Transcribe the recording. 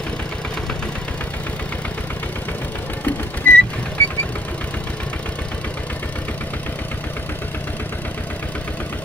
(no speech)